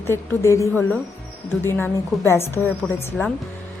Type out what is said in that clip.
একটু দেরি হলো, দুদিন আমি খুব ব্যস্ত হয়ে পড়েছিলাম।